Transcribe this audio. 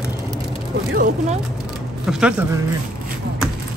これ量多くない？二人食べれるやん。